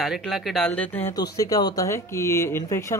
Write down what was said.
Direct ला के डाल देते हैं तो उससे क्या होता है कि इन्फेक्शन।